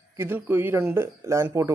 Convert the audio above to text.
ഇതിൽ ഈ രണ്ട് ലാൻഡ് പോർട്ട്.